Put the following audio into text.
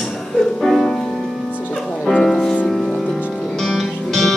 Cože to je za taxíky a tečky.